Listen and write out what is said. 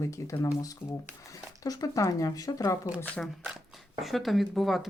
Летіти на Москву. Тож питання, що трапилося? Що там відбуватиметься?